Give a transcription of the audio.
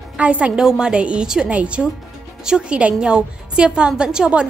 Ai rảnh đâu mà để ý chuyện này chứ. Trước khi đánh nhau, Diệp Phàm vẫn cho bọn.